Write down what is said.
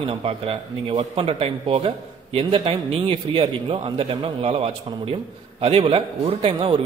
நான் பார்க்குறேன். நீங்கள் ஒர்க் பண்ணுற டைம் போக எந்த டைம் நீங்கள் ஃப்ரீயாக இருக்கீங்களோ அந்த டைமில் உங்களால் வாட்ச் பண்ண முடியும். அதே போல் ஒரு டைம் தான் ஒரு.